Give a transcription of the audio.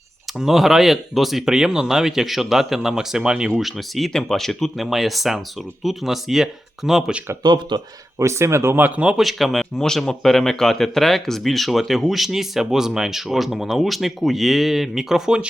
Но грає досить приємно, навіть якщо дати на максимальній гучності. І тим паче тут немає сенсору. Тут у нас є кнопочка. Тобто ось цими двома кнопочками можемо перемикати трек, збільшувати гучність або зменшувати. В кожному наушнику є мікрофончик.